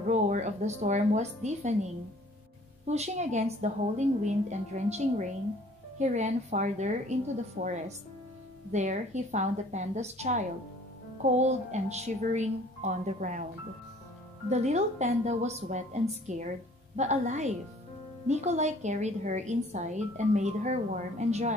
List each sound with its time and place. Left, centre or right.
0.1 s a woman's voice: right
2.9 s a woman's voice: right
8.7 s a woman's voice: right
14.5 s a woman's voice: right